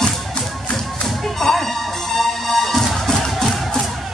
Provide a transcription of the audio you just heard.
100。